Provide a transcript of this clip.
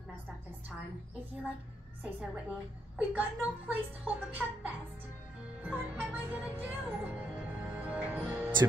Messed up this time. If you like, say so, Whitney. We've got no place to hold the Pep Fest. What am I gonna do? To